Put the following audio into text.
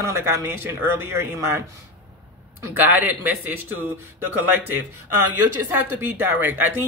Like I mentioned earlier in my guided message to the collective, you just have to be direct. I think